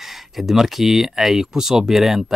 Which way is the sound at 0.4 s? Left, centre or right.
Centre.